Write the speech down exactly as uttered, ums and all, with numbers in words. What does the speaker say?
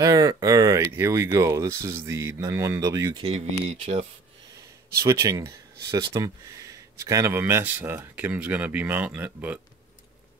All right, here we go. This is the N one W K V H F switching system. It's kind of a mess. Uh, Kim's gonna be mounting it, but